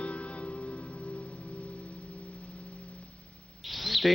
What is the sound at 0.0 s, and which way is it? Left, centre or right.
Music, left.